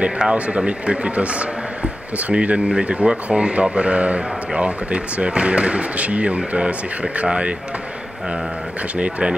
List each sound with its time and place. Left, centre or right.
0.0 s a man's voice: right
8.9 s a man's voice: right